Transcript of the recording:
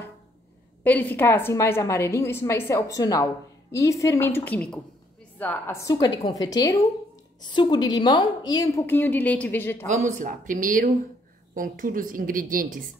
Para ele ficar assim mais amarelinho, mas isso é opcional. E fermento químico. Precisa açúcar de confeiteiro, suco de limão e um pouquinho de leite vegetal. Vamos lá. Primeiro, vão todos os ingredientes.